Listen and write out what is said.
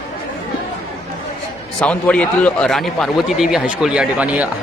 सावंतवाडी येथील राणी पार्वती देवी हायस्कूल या ठिकाणी.